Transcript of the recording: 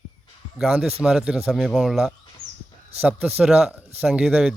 ഗാന്ധി സ്മാരകത്തിന് സമീപമുള്ള സപ്തസ്വര സംഗീത.